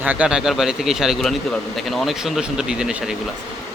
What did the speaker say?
ঢাকার বাইরে থেকে এই শাড়িগুলো নিতে পারবেন। দেখেন অনেক সুন্দর সুন্দর ডিজাইনের শাড়িগুলো।